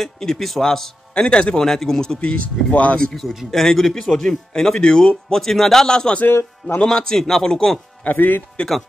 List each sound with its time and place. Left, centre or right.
0.0 s speech: centre
1.1 s speech: left
1.6 s speech: centre
2.1 s speech: left
3.1 s speech: centre
6.2 s a man's voice: left
6.8 s speech: centre
8.0 s speech: left